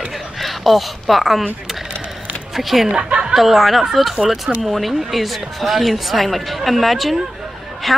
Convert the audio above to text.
Oh, but freaking the lineup for the toilets in the morning is fucking insane. Like, imagine how